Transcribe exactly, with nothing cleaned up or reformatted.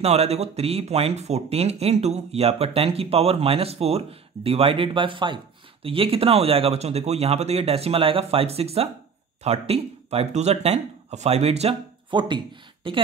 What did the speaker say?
हो रहा है देखो three point fourteen into ये आपका टेन की power minus four divided by five. तो ये कितना हो जाएगा बच्चों, देखो यहाँ पे तो ये डेसिमल आएगा, फाइव सिक्स जा thirty, five to जा टेन और फाइव एट जा फोर्टी, ठीक है।